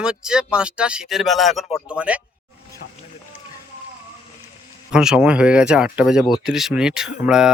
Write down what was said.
হচ্ছে 5টা, শীতের বেলা এখন বর্তমানে। এখন সময় হয়ে গেছে 8টা বেজে 32 মিনিট। আমরা